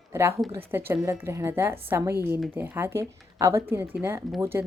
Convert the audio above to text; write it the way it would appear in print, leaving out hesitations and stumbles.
ರಾಹುಗ್ರಸ್ತ ಚಂದ್ರಗ್ರಹಣದ ಸಮಯ ಏನಿದೆ, ಹಾಗೆ ಅವತ್ತಿನ ದಿನ ಭೋಜನ.